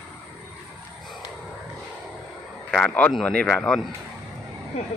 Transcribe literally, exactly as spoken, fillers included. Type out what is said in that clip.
พรานอ้นวันนี้พรานอ้น